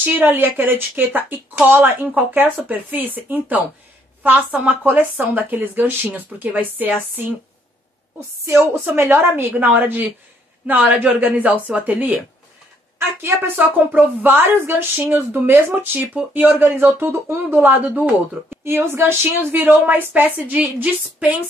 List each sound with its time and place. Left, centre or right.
0.0 s speech: right
8.9 s a woman's voice: right
13.2 s speech: right
17.6 s a woman's voice: right
18.5 s speech: right